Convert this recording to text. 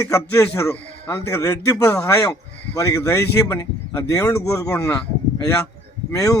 ఖర్చు చేశారు. అంతకు రెట్టింపు సహాయం వారికి దయచేయమని ఆ దేవుడిని కోరుకుంటున్నా. అయ్యా, మేము.